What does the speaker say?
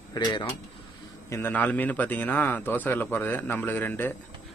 Ready ஆயிரும். இந்த 4 மீன் பார்த்தீங்கன்னா தோசைக்கல்ல போகிறது. நம்மளுக்கு 2.